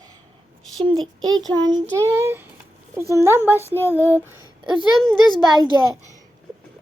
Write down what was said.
Şimdi ilk önce üzümden başlayalım. Üzüm düz belge.